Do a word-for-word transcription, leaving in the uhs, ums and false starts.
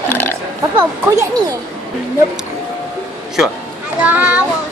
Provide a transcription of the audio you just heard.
Papa, koyak ni eh? Nope. Sure.